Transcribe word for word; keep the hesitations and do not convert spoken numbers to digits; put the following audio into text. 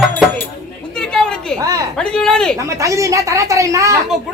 உனக்கு முந்திரிக்கா உனக்கு படிச்சு விடாது. நம்ம தகுதி என்ன? தர தர என்ன? நம்ம.